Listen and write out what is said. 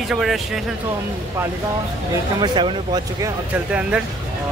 Destination तो हम पालिका गेट नंबर 7 में पहुंच चुके हैं। अब चलते हैं अंदर।